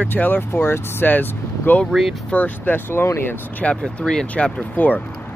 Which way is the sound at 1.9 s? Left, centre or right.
Centre.